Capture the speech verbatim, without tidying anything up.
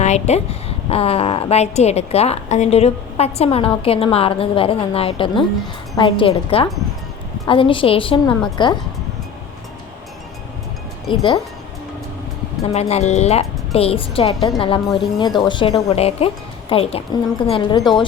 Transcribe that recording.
നന്നായിട്ട് വഴറ്റിയെടുക്കുക. അതിന്റെ ഒരു പച്ച മണമൊക്കെ ഒന്ന് മാറുന്നത് വരെ നന്നായിട്ടൊന്ന് വഴറ്റിയെടുക്കുക. അതിന് ശേഷം നമുക്ക് ഇത് നമ്മൾ നല്ല ടേസ്റ്റായിട്ട് നല്ല മൊരിഞ്ഞ ദോശയുടെ കൂടെയൊക്കെ കഴിക്കാം. നമുക്ക് നല്ലൊരു ദോശ.